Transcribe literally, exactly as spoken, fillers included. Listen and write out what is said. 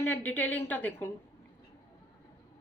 ডিটেলিংটা দেখুন।